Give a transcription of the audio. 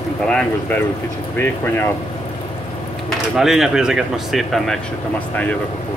Mint a lángos, belül kicsit vékonyabb. Úgyhogy na, a lényeg, hogy ezeket most szépen megsütöm, aztán jövök a.